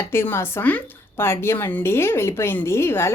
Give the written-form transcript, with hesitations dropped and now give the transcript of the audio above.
కార్తీక మాసం పాడ్యం అండి, వెళ్ళిపోయింది. ఇవాళ.